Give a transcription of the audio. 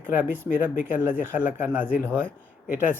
ইকরা বিসমি রাব্বিকাল্লাযী খালাকা নাজিল হয়। এটা।